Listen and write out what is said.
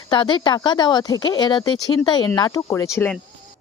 তাদের টাকা দেওয়া থেকে এড়াতে ছিনতাইয়ের নাটক করেছিলেন।